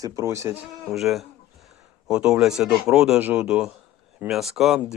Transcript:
Просять, вже готовляться до продажу, до м'яска.